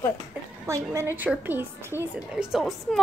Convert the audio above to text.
But it's like miniature PCTs and they're so small.